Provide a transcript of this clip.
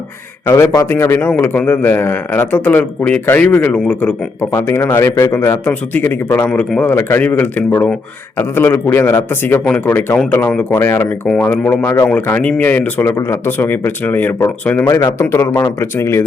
அதுவே பார்த்தீங்க அப்படின்னா உங்களுக்கு வந்து இந்த ரத்தத்தில் இருக்கக்கூடிய கழிவுகள் உங்களுக்கு இருக்கும். இப்போ பார்த்தீங்கன்னா நிறைய பேருக்கு வந்து ரத்தம் சுத்திகரிக்கப்படாமல் இருக்கும்போது அதில் கழிவுகள் தென்படும். ரத்தத்தில் இருக்கக்கூடிய அந்த ரத்த சிகப்பணுக்களுடைய கவுண்டெல்லாம் வந்து குறைய ஆரம்பிக்கும். அதன் மூலமாக அவங்களுக்கு அனிமியா என்று சொல்லக்கூடிய ரத்த சோகை பிரச்சனைகள் ஏற்படும். ஸோ இந்த மாதிரி ரத்தம் தொடர்பான பிரச்சனைகள்.